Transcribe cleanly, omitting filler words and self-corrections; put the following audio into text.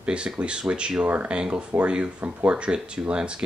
Basically switch your angle for you from portrait to landscape.